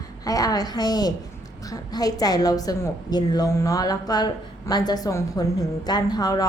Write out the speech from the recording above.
ให้ใจเราสงบเย็นลงเนาะแล้วก็มันจะส่งผลถึงการทะเลาะ